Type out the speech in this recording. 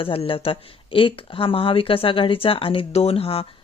झालेला होता. एक हा महाविकास आघाडीचा आणि दोन हा.